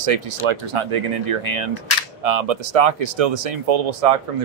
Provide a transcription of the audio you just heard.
Safety selector's not digging into your hand. But the stock is still the same foldable stock from the